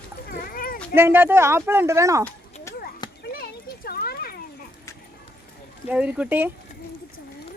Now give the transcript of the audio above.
ഇതിന്റെ അകത്ത് ആപ്പിളുണ്ട്, വേണോ ഗൗരിക്കുട്ടി?